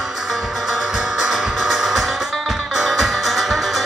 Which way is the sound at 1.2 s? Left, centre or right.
Centre.